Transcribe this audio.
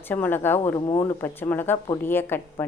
பச்சை மிளகா ஒரு 3 பச்சை மிளகா பொடியாக கட் பண்ணி.